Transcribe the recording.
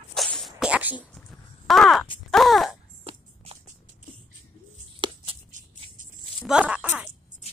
Actually, bug eye.